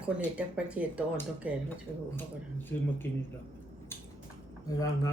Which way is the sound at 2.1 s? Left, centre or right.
Centre.